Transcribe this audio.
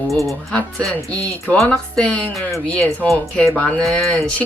하여튼 이 교환학생을 위해서 이렇게 많은